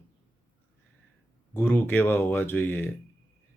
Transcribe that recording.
ગુરુ કેવા હોવા જોઈએ.